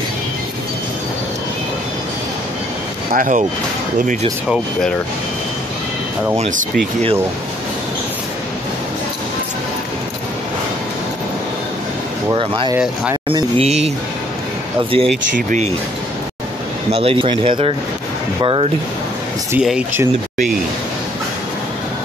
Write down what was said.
I hope. Let me just hope better. I don't want to speak ill. Where am I at? I'm in E of the HEB. My lady friend Heather Bird is the H and the B.